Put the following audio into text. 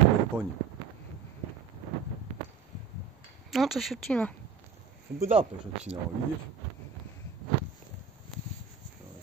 Po nim. No coś odcina. Budapeszt odcinało, widzisz?